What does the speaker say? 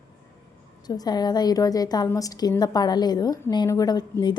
చూసారు కదా, ఈరోజు అయితే ఆల్మోస్ట్ కింద పడలేదు. నేను కూడా.